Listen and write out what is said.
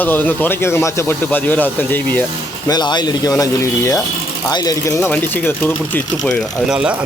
வந்து துடைக்கிறதுக்கு மாச்சப்பட்டு பாதி பேர் அதுதான் செய்வீங்க. மேலே ஆயில் அடிக்க வேணாம்னு சொல்லிடுவீங்க. ஆயில் அடிக்கலைன்னா வண்டி சீக்கிரம் துருப்பிடிச்சி இத்து போயிடும். அதனால்.